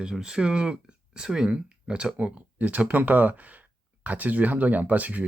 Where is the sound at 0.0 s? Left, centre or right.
Centre.